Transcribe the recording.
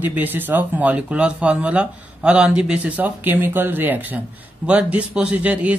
The basis of molecular formula or on the basis of chemical reaction. But this procedure is